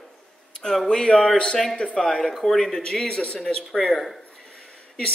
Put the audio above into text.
We are sanctified according to Jesus in his prayer. You